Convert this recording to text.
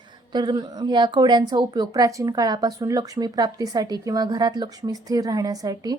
तर या कवड्यांचा उपयोग प्राचीन काळापासून लक्ष्मी प्राप्तीसाठी किंवा घरात लक्ष्मी स्थिर राहण्यासाठी.